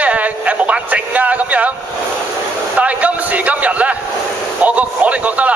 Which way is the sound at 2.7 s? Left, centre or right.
Right.